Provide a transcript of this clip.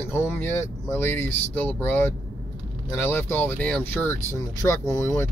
Home yet. My lady's still abroad, and I left all the damn shirts in the truck when we went.